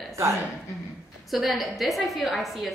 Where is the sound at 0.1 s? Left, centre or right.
Right.